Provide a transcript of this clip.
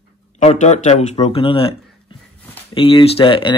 Our Dirt Devil's broken, isn't it? He used it and